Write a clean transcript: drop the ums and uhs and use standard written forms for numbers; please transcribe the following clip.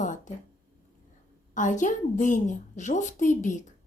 А я диня, жовтий бік.